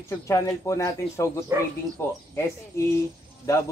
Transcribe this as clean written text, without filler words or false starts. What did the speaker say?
YouTube channel po natin, Sewgo Trading po. SEWGO.